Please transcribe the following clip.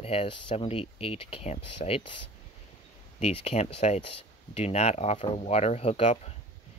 It has 78 campsites. These campsites do not offer water hookup.